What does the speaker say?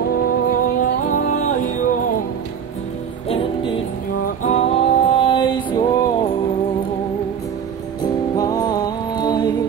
All I own, and in your eyes, you're holding mine.